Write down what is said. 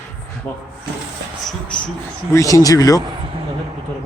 Bak şu. Bu ikinci blok. Sütunlar hep bu tarafa.